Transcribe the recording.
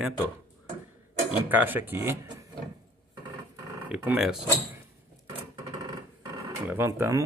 Ó. Encaixa aqui e começa, ó. Levantando.